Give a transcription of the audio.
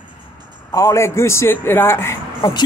All that good shit that I